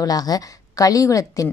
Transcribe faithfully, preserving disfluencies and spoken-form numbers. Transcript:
கடவுளாக கலியுகத்தின்.